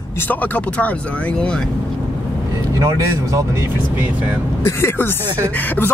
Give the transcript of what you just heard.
You stalled a couple times though, I ain't gonna lie. You know what it is? It was all the Need for Speed, fam. It was.